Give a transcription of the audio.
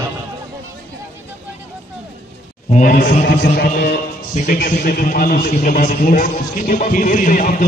और साथ ही साथ सेकंड सेमीफाइनल, उसके बाद स्पोर्ट्स, उसके बाद फिर से यहाँ।